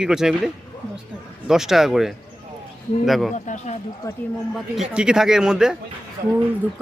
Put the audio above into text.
কি করছেন এগুলি? 10 টাকা। 10 টাকা করে। দেখো। বাতাসা, ধূপকাঠি, মোমবাতি। কি কি থাকে এর মধ্যে? ফুল, ধূপকাঠি।